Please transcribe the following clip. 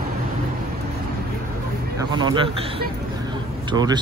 এখন অনেক টুরিস্ট।